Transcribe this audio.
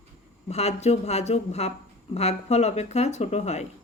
ভাজ্য ভাজক ভাগফল অপেক্ষা ছোট হয়।